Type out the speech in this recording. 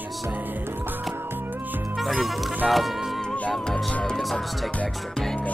30,000 isn't even that much, so I guess I'll just take the extra mango.